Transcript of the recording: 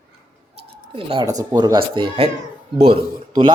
ते लाडाचं पोरग असते हाय. बरं बरं, तुला.